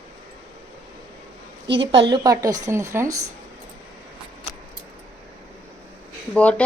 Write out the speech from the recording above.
ఇది పళ్ళు పాటు వస్తుంది ఫ్రెండ్స్. బోర్డర్.